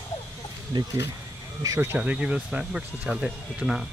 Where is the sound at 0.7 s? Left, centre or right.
Right.